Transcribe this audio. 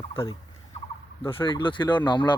তারিখ। দর্শক, এগুলো ছিল নমলা।